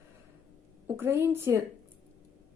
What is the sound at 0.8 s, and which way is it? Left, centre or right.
Speech, centre.